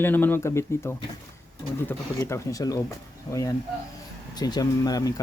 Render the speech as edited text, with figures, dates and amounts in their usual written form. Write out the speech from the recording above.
Lang naman magkabit nito. So, dito papakita ko sa loob. So ayan. Pasensya, maraming.